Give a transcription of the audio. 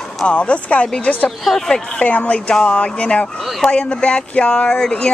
Oh, this guy would be just a perfect family dog, you know, play in the backyard.